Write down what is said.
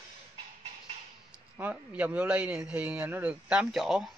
Đó, dòng Jolie này thì nó được 8 chỗ.